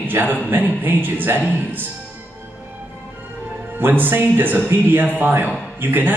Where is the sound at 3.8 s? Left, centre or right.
Right.